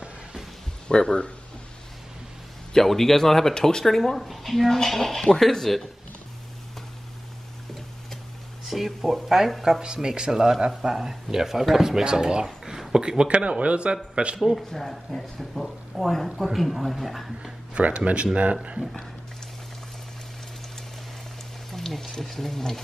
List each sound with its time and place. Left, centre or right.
0.8 s speech: left
2.7 s speech: centre
4.3 s speech: centre
8.6 s speech: centre
12.0 s speech: right
12.6 s a sound: centre
13.3 s speech: right
14.7 s speech: centre
17.7 s speech: right
21.7 s speech: centre